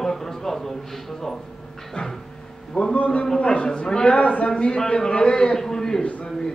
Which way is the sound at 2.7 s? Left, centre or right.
Left.